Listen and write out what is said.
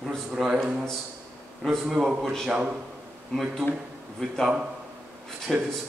Rozbrajał nas, rozmywał podziały, my tu, wy tam, wtedy.